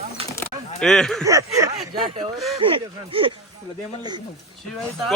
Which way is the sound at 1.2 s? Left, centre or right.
Centre.